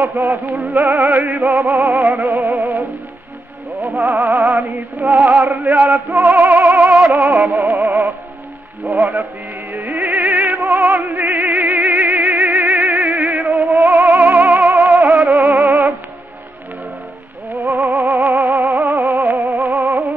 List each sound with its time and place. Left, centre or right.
0.1 s music: right
0.6 s music: right
1.7 s music: right
3.8 s music: right
6.9 s music: centre
7.2 s music: right
9.7 s music: right
17.6 s music: right
19.4 s music: right
19.7 s music: right